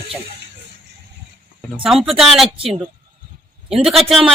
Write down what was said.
చంపుతానని వచ్చిండు. ఎందుకు వచ్చినా?